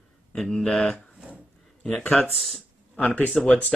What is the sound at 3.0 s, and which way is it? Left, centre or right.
Speech, left.